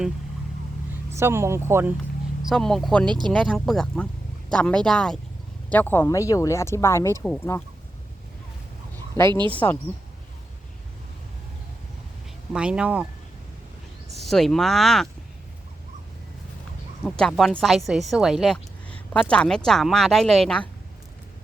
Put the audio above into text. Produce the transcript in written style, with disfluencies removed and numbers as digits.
ส้มมงคล ส้มมงคลนี่กินได้ทั้งเปลือกมั้งจำไม่ได้ เจ้าของไม่อยู่เลยอธิบายไม่ถูกเนาะ แล้วอีกนี้สน ไม้นอก สวยมาก จับบอนไซสวยๆเลยพ่อจ๋าแม่จ๋ามาได้เลยนะ